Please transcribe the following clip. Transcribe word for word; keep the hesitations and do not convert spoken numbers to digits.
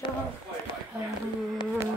Um,